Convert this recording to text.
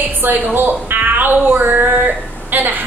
Takes like a whole hour and a